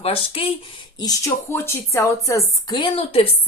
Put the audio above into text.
Важкий, і що хочеться оце скинути все.